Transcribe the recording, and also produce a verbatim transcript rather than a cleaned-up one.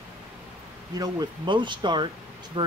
You know, with most art, it's very